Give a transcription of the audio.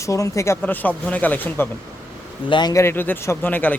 Showroom থেকে আপনারা সব ধরনের কালেকশন পাবেন, লেহেঙ্গার A to Z সব ধরনের কালেকশন।